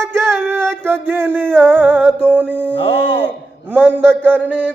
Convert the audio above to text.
विवेक गेलिया दोन्ही. हो. मंद करणी.